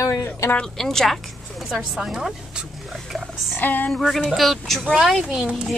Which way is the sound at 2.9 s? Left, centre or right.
Centre.